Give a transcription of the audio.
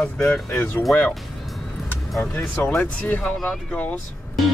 There as well. Okay, so let's see how that goes.